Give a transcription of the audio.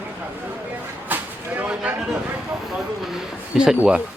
มีไส้อั่ว